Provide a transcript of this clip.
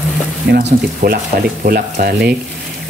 Ini langsung dibolak-balik, bolak-balik.